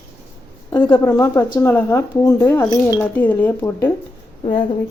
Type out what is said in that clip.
அதுக்கப்புறமா பச்சை மிளகா, பூண்டு அதையும் எல்லாத்தையும் இதிலையே போட்டு வேக.